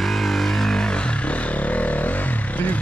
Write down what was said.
(no speech)